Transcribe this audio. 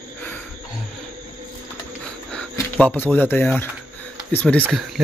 वापस हो जाते हैं यार, इसमें रिस्क।